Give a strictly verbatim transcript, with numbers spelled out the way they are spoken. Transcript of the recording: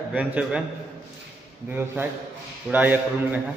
Bench है bench दो side पूरा एक रूम में है।